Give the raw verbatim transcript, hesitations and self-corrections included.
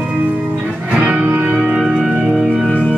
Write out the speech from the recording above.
(no speech)